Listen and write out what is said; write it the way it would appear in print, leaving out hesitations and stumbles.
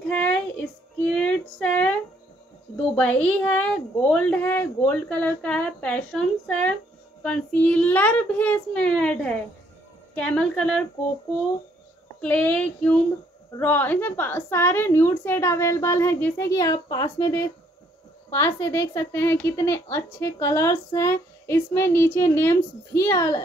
है, स्किट्स है, दुबई है, गोल्ड है, गोल्ड कलर का है, पैशंस है, कंसीलर भी इसमें ऐड है, camel colour, cocoa, clay, cube, raw, इसमें सारे nude shade available हैं। जैसे कि आप पास से देख सकते हैं कितने अच्छे कलर्स हैं। इसमें नीचे नेम्स भी।